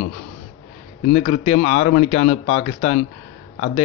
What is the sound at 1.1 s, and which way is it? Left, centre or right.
Speech, centre.